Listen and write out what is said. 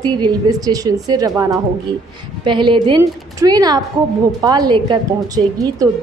Railway station से रवाना होगी। पहले दिन ट्रेन आपको भोपाल लेकर पहुंचेगी तो।